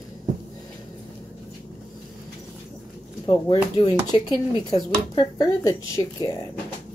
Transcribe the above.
But we're doing chicken because we prefer the chicken.